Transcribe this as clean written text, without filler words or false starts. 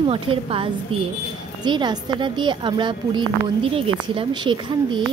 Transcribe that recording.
মঠের পাশ দিয়ে যে রাস্তাটা দিয়ে আমরা পুরীর মন্দিরে গেছিলাম সেখান দিয়েই।